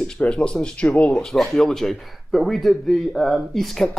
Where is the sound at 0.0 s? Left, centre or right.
Centre.